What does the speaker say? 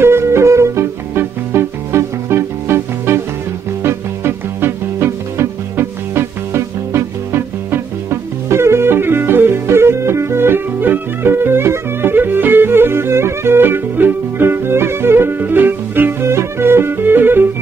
(no speech)